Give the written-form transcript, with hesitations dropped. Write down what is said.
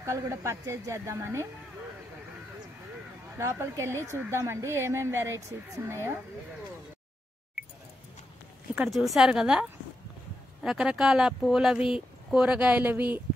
మొక్కలు కూడా పర్చేజ్ చేద్దామని లోపలికి వెళ్ళి చూద్దామండి ఏమేమి వెరైటీస్ ఉన్నాయో. ఇక్కడ చూసారు కదా, రకరకాల పూలవి, కూరగాయలవి.